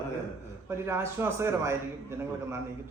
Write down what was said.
വലിയൊരു ആശ്വാസകരമായിരിക്കും ജനങ്ങൾക്കെന്നാണ് എനിക്ക്.